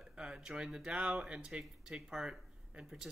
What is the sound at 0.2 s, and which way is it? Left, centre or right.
Speech, centre.